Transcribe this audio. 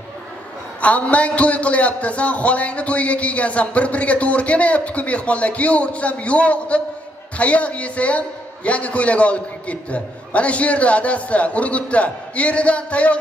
Ammang to'y qilyapti, sen xolangni to'yiga kiygansan, bir-biriga to'g'ri kelmayapti-ku mehmonlar, kiyaver desam yo'q deb tayoq yesa ham yangi ko'ylak olib kirib ketdi. Mana shu yerda adasida, Urgutda eridan tayoq.